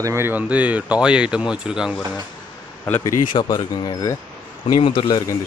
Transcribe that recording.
அதேமாதிரி வந்து டாய் ஐட்டமும் வச்சுருக்காங்க பாருங்கள். நல்ல பெரிய ஷாப்பாக இருக்குங்க இது. குனியமுத்தூரில் இருக்குது இந்த.